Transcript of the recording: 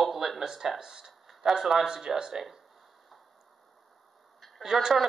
Litmus test. That's what I'm suggesting. Your turn.